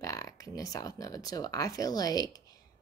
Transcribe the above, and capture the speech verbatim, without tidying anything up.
Back in the South Node. So I feel like